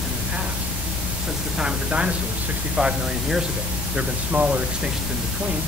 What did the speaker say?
In the past, since the time of the dinosaurs, 65 million years ago. There have been smaller extinctions in between.